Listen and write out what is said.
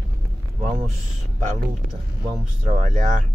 Vamos para a luta, vamos trabalhar.